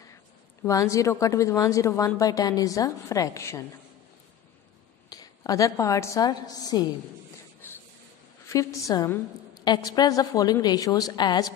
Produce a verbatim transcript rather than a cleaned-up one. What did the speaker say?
one zero cut with one zero, one by ten is a fraction. Other parts are same. Fifth sum, express the following ratios as